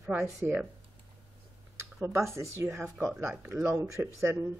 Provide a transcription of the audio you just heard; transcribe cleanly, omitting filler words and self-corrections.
Pricier. For buses, you have got like long trips and